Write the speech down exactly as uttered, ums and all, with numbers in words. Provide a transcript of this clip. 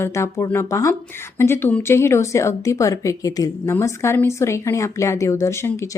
करता पूर्ण पहा, म्हणजे तुमचेही डोसे अगदी परफेक्ट येतील. नमस्कार, मी सुरेखा आणि आपल्या देवदर्शन किचन.